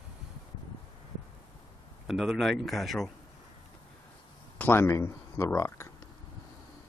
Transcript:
Another night in Cashel, climbing the rock.